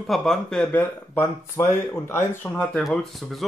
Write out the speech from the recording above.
Band. Wer Band 2 und 1 schon hat, der holt sich sowieso.